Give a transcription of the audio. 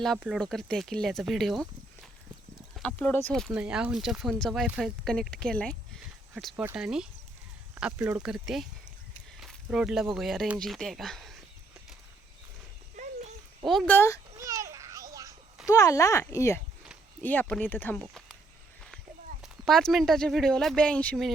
Upload करते किल्ल्याचा video. अपलोडच होत नाही. आहुंच्या फोनचा वायफाय कनेक्ट केला आहे हॉटस्पॉट आणि अपलोड करते. रोडला बघूया रेंज येते का. ओ ग, तू आला, ये ये, आपण इथं थांबू. 5 मिनिटाच्या व्हिडिओला 82 मिनिट.